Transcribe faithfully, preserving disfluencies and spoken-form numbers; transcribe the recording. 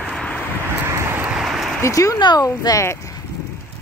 Did you know that?